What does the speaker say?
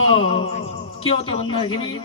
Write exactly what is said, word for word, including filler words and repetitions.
के हो त भन्दाखेरि।